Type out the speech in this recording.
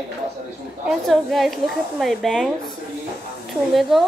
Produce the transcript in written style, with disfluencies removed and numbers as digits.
And so guys, look at my bangs. Too little.